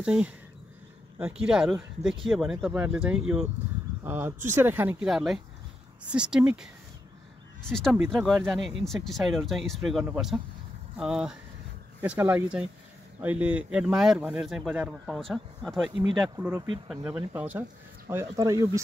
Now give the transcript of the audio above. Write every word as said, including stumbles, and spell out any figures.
चाहिँ किराहरू देखियो भने तपाईँहरूले चाहिँ यो चुसेर खाने किराहरूलाई सिस्टमिक सिस्टमभित्र गएर जाने इन्सेक्टिसाइडहरू चाहिँ स्प्रे गर्नुपर्छ। यसका लागि चाहिँ अहिले एडमायर भनेर चाहिँ बजारमा पाउँछ अथवा इमिडाक्लोप्रिड भनेर पनि पाउँछ, तर यो।